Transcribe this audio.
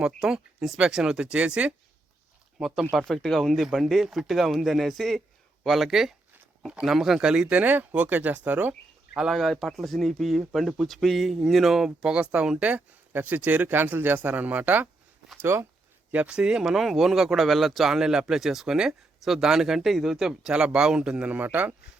మొత్తం ఇన్స్పెక్షన్ అయితే చేసి మొత్తం పర్ఫెక్ట్గా ఉంది, బండి ఫిట్గా ఉంది అనేసి వాళ్ళకి నమ్మకం కలిగితేనే ఓకే చేస్తారు. అలాగా పట్ల చినిగిపోయి బండి పుచ్చిపోయి ఇంజిన్ పొగస్తూ ఉంటే ఎఫ్సి చేయరు, క్యాన్సిల్ చేస్తారనమాట. సో ఎఫ్సి మనం ఓన్గా కూడా వెళ్ళొచ్చు ఆన్లైన్లో అప్లై చేసుకొని. సో దానికంటే ఇదైతే చాలా బాగుంటుంది అనమాట.